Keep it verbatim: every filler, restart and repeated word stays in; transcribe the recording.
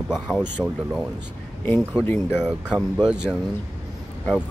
Household loans, including the conversion of.